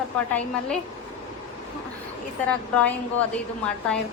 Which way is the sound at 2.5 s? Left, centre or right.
Centre.